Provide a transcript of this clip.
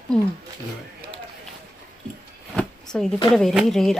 So ఇది కూడా very rare.